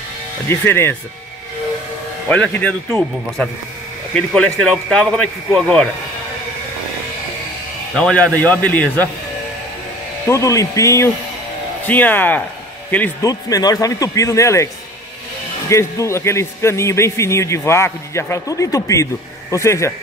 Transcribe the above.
A diferença. Olha aqui dentro do tubo, moçada. Aquele colesterol que tava, como é que ficou agora? Dá uma olhada aí, ó, beleza. Tudo limpinho. Tinha aqueles dutos menores, estavam entupidos, né, Alex? Aqueles caninhos bem fininhos de vácuo, de diafragma, tudo entupido. Ou seja,